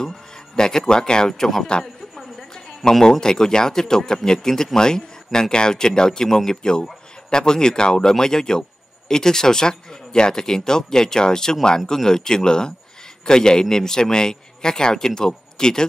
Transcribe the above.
Đạt kết quả cao trong học tập. Mong muốn thầy cô giáo tiếp tục cập nhật kiến thức mới, nâng cao trình độ chuyên môn nghiệp vụ, đáp ứng yêu cầu đổi mới giáo dục, ý thức sâu sắc và thực hiện tốt vai trò sứ mệnh của người truyền lửa, khơi dậy niềm say mê, khát khao chinh phục tri thức.